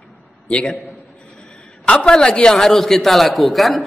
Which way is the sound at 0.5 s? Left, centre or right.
Left.